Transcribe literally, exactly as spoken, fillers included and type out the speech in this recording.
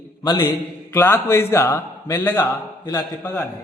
మళ్ళీ క్లాక్ వైజ్గా మెల్లగా ఇలా తిప్పగానే.